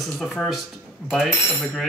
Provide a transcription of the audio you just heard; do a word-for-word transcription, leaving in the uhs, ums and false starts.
This is the first bite of the gravy.